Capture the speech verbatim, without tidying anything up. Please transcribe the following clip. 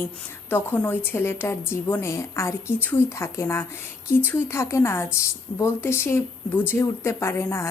তখন ওই ছেলেটার জীবনে আর কিছুই থাকে না, কিছুই থাকে না বলতে সে বুঝে উঠতে পারে না।